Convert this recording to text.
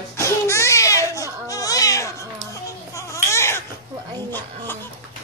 Ay naa, ay naa. Ay naa.